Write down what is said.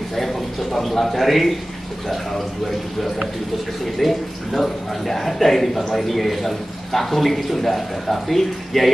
Saya coba mempelajari sejak tahun 2012 diutus ke sini, beliau tidak ada ini bahwa ini yayasan Katolik itu tidak ada, tapi.